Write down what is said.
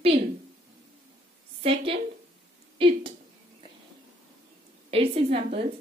Pin. Second, it. Its examples.